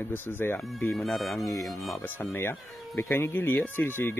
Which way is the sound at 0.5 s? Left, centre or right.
Centre.